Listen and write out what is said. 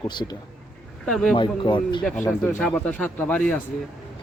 করছে এটা। তারপরে My God, ব্যবসা আছে, আলহামদুলিল্লাহ। সাবাতা সাতটা বাড়ি আছে।